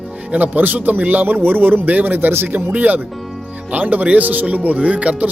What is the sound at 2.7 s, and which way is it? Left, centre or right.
Speech, right.